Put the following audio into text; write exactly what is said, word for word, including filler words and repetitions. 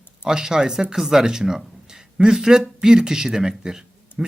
Aşağı ise kızlar için o. Müfret bir kişi demektir.